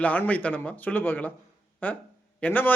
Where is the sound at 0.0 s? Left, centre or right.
Left.